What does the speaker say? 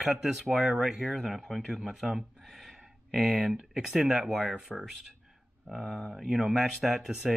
cut this wire right here that I'm pointing to with my thumb and extend that wire first. You know, match that to say